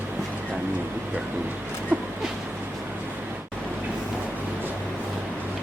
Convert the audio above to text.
Tani.